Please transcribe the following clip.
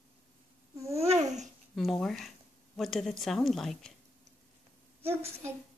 More. More? What did it sound like? Looks like.